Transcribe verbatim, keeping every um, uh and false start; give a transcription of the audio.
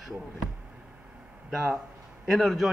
شو بکنیم. دا inner join.